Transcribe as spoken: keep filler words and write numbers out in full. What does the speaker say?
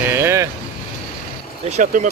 É. Deixa a turma.